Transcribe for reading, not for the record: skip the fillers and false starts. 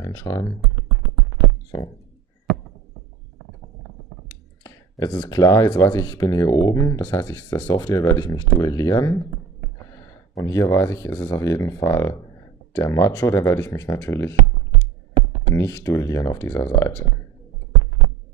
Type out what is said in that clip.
Einschreiben. So. Jetzt ist klar, jetzt weiß ich, ich bin hier oben. Das heißt, das Software werde ich mich duellieren. Und hier weiß ich, es ist auf jeden Fall der Macho, da werde ich mich natürlich nicht duellieren auf dieser Seite.